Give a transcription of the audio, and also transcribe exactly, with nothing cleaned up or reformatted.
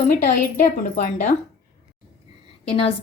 Tomato ಎಡ್ಡೆ ಆಪುಂಡು ಪಾಂಡ. ಎನ್ನ.